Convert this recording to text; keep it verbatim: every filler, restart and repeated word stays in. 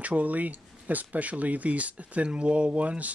Eventually, especially these thin wall ones.